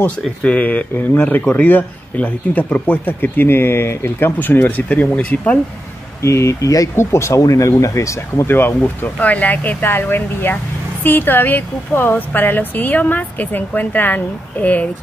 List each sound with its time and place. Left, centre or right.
0.4 s speech: left
4.4 s speech: left
6.2 s speech: left
7.0 s speech: left
8.5 s speech: left